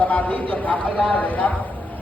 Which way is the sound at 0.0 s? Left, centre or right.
Left.